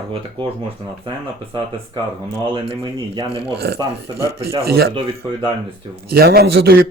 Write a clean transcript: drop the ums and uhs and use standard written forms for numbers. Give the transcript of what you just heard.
Ви також можете на це написати скаргу, ну але не мені. Я не можу сам себе притягувати до відповідальності. Я вам задаю.